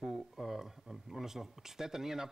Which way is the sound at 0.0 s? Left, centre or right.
Centre.